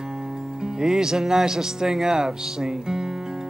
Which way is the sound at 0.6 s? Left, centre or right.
Centre.